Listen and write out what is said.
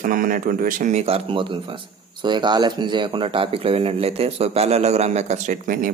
అనేటువంటి విషయం మీకు అర్థమవుతుంది ఫ్రెండ్స్. సో ఇక ఆలస్యం చేయకుండా టాపిక్లో వెళ్ళినట్లయితే, సో ప్యారలలోగ్రామ్ యొక్క స్టేట్మెంట్ని.